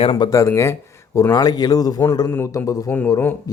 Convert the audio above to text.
நேரம் பத்தாதுங்க. ஒரு நாளைக்கு 70 ஃபோன்லேருந்து 150 ஃபோன் வரும்.